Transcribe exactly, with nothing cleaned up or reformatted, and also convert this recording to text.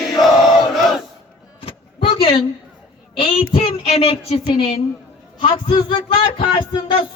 Bugün eğitim emekçisinin haksızlıklar karşısında